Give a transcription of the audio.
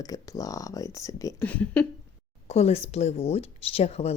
Плавають собі. Коли спливуть, ще хвилину.